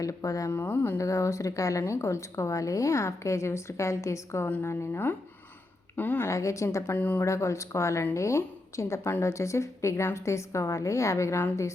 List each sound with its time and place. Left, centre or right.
0.0 s speech: left
0.5 s speech: left
0.9 s a woman's voice: left
4.4 s a woman's voice: left
6.2 s a woman's voice: left
6.9 s speech: left
7.3 s a woman's voice: left